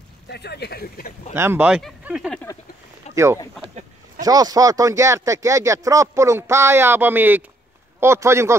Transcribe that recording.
Nem baj. Jó. És aszfalton gyertek ki, egyet trappolunk pályába még. Ott vagyunk az.